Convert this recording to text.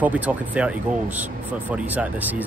Probably talking 30 goals for Isak this season.